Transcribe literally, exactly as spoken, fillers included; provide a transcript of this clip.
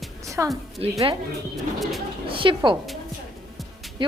천이백십 호.